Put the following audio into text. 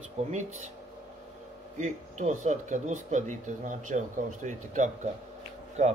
Po mic. I to sad kad uskladite, znači evo kao što vidite kapka.